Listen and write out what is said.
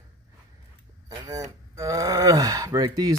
And then break these.